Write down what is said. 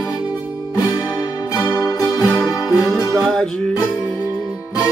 A eternidade.